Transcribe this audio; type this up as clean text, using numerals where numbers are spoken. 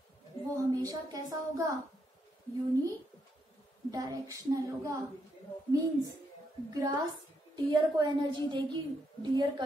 वो हमेशा कैसा होगा? यूनी डायरेक्शनल होगा। Means grass dear को एनर्जी देगी, डियर।